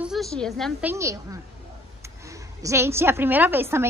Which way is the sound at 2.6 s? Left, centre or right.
Centre.